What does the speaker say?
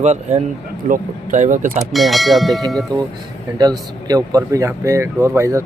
And lock driver के साथ में यहाँ पे आप देखेंगे तो हैंडल्स के ऊपर भी यहाँ पे डोर वाइजर।